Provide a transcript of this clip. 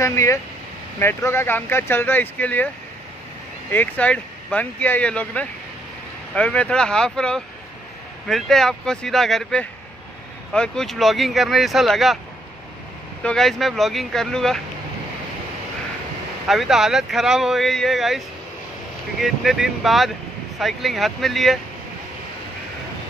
नहीं है, मेट्रो का कामकाज चल रहा है, इसके लिए एक साइड बंद किया है ये लोग ने। अभी मैं थोड़ा हाफ रहा हूँ, मिलते हैं आपको सीधा घर पे। और कुछ व्लॉगिंग करने जैसा लगा तो गाइस मैं व्लॉगिंग कर लूँगा। अभी तो हालत ख़राब हो गई है गाइस, क्योंकि इतने दिन बाद साइकिलिंग हाथ में ली है।